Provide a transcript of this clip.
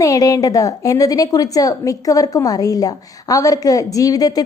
നേടേണ്ടത് എന്നതിനെക്കുറിച്ച് മിക്കവർക്കും അറിയില്ല. അവർക്ക് ജീവിതത്തെ.